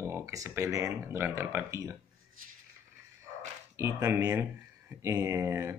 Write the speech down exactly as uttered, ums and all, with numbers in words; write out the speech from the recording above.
O que se peleen durante el partido. Y también eh,